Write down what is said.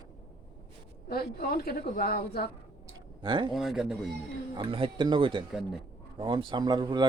On কেন কইবা যাক। হ্যাঁ। ওনার কেন কই? আপনি হাইতেন না কইতেন? কেন? তখন সামলার উপরে।